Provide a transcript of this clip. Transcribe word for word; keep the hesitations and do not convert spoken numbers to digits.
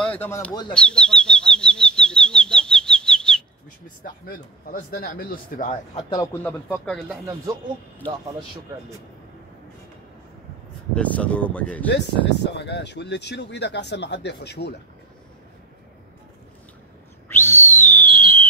ده ما أنا بقول لك كده فرد الحمام النقش اللي فيهم ده مش مستحملهم، خلاص ده نعمل له استبعاد، حتى لو كنا بنفكر ان إحنا نزقه، لا خلاص شكرا ليه. لسه دوره ما جاش. لسه لسه ما جاش، واللي تشيله بايدك أحسن ما حد يحوشهولك.